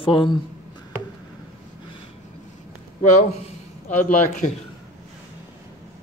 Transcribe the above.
Phone. Well, I'd like.